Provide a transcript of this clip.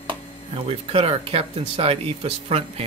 Now we've cut our captain side EIFS front